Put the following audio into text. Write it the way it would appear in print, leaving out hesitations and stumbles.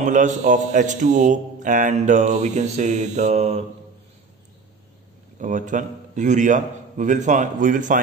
Formulas of H2O and we can say the what one, urea, we will find.